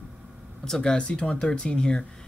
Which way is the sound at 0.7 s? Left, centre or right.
Centre.